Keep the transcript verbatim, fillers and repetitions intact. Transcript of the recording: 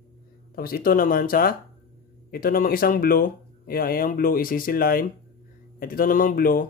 Tapos ito naman sa, ito namang isang blue, ayan, ayan blue is C C line. At ito namang blue.